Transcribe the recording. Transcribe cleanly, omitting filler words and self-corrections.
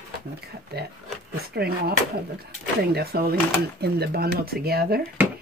I'm going to cut the string off of the thing that's holding in the bundle together.